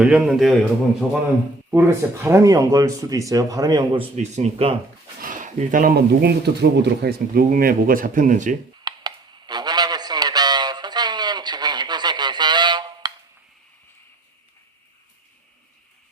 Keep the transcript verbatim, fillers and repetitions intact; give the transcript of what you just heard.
열렸는데요, 여러분. 저거는 모르겠어요. 바람이 연 걸 수도 있어요. 바람이 연 걸 수도 있으니까 일단 한번 녹음부터 들어보도록 하겠습니다. 녹음에 뭐가 잡혔는지. 녹음하겠습니다. 선생님 지금 이곳에 계세요?